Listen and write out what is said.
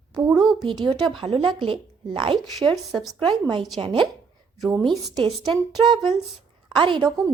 পুরো ভিডিওটা ভালো লাগলে like, share, subscribe my channel Romi's Taste and Travels. আর এরকম।